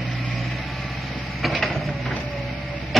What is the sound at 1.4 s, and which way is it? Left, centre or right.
Mechanisms, centre.